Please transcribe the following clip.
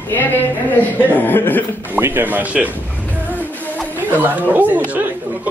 Yeah, baby. Weeknd my shit. A lot of people say they don't like the Weeknd.